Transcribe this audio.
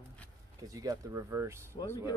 Because you got the reverse. Well, we get.